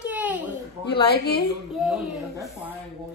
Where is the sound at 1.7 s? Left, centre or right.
Centre.